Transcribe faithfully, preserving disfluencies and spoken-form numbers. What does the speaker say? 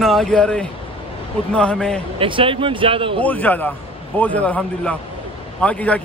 आगे आ रहे उतना हमें एक्साइटमेंट ज़्यादा हो रही है। बहुत ज़्यादा बहुत ज़्यादा अल्हम्दुलिल्लाह। आगे जाके।